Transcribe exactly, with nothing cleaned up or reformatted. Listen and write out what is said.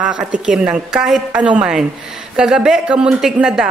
Makakatikim ng kahit anuman. Kagabi, kamuntik na daw.